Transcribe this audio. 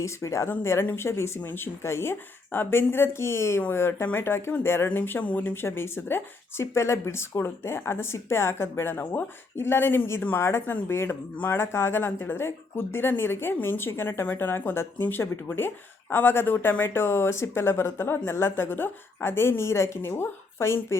ಬೇಯಿಸ್ಬೇಡಿ, ಅದೊಂದು 2 ನಿಮಿಷ ಬೇಯಿಸಿ ಮೆಣಸಿನ್ಕಾಯಿ. ಬೆಂದಿರೋದಕ್ಕೆ ಟೊಮೆಟೊ ಹಾಕಿ ಒಂದು 2 ನಿಮಿಷ 3 ನಿಮಿಷ ಬೇಯಿಸಿದ್ರೆ ಸಿಪ್ಪೆಲ್ಲ ಬಿಡಿಸ್ಕೊಳ್ಳುತ್ತೆ. ಅದು ಸಿಪ್ಪೆ ಹಾಕೋದು ಬೇಡ ನಾವು. ಇಲ್ಲಾಂದರೆ ನಿಮ್ಗೆ ಇದು ಮಾಡೋಕ್ಕೆ ನಾನು ಬೇಡ, ಮಾಡೋಕ್ಕಾಗಲ್ಲ ಅಂತೇಳಿದ್ರೆ ಕುದ್ದಿರೋ ನೀರಿಗೆ ಮೆಣಸಿನ್ಕಾಯಿನ ಟೊಮೆಟೊನ ಹಾಕಿ ಒಂದು 10 ನಿಮಿಷ ಬಿಟ್ಬಿಡಿ. ಆವಾಗ ಅದು ಟೊಮೆಟೊ ಸಿಪ್ಪೆಲ್ಲ ಬರುತ್ತಲ್ಲ, ಅದನ್ನೆಲ್ಲ ತೆಗೆದು ಅದೇ ನೀರು ಹಾಕಿ ನೀವು ಫೈನ್ ಪೇಸ್ಟ್.